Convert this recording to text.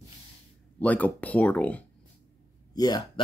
Like a portal. Yeah,